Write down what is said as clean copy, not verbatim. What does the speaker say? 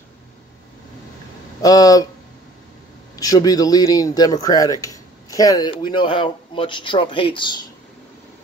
She'll be the leading Democratic candidate. We know how much Trump hates.